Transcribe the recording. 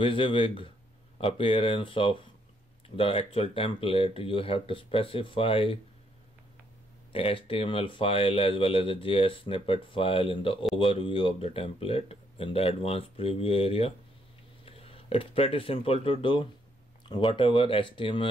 WYSIWYG appearance of the actual template, you have to specify a HTML file as well as a JS snippet file in the overview of the template in the advanced preview area. It's pretty simple to do. Whatever HTML